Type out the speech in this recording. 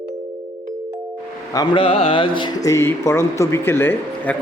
আমরা আজ এই পড়ন্ত বিকেলে।